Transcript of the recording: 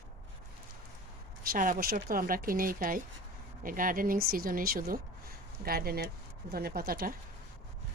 সারা বছর তো আমরা কিনেই খাই, গার্ডেনিং সিজনেই শুধু গার্ডেনের ধনে পাতাটা।